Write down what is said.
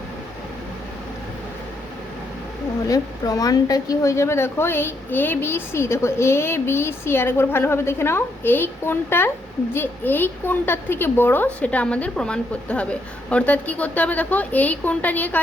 তাহলে প্রমাণটা কি হয়ে যাবে? দেখো, এই ABC, দেখো ABC, আরেকবার ভালোভাবে দেখে নাও। এই কোণটা যে এই কোণটার থেকে বড়, সেটা আমাদের প্রমাণ করতে হবে। অর্থাৎ কি করতে হবে? দেখো, এই কোণটা নিয়ে কাজ।